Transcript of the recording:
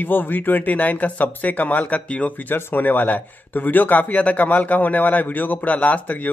Vivo V29 का सबसे कमाल का तीनों फीचर्स होने वाला है। तो वीडियो काफी ज्यादा कमाल का होने वाला है, वीडियो को पूरा लास्ट तक।